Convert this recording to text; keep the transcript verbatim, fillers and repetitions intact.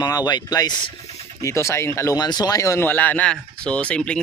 Mga white flies dito sa Intalungan. So ngayon wala na. So simpleng